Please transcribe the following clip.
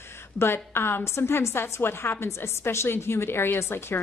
But sometimes that's what happens, especially in humid areas like here.